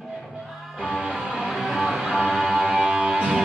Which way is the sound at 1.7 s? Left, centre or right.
Centre.